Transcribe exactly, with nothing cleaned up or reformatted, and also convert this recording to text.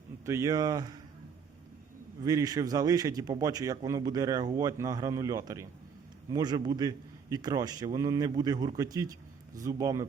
То я вирішив залишити і побачу, як воно буде реагувати на грануляторі. Може, буде і краще, воно не буде гуркотіть зубами.